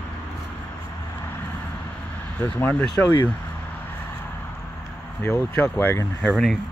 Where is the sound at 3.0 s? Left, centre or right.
Left.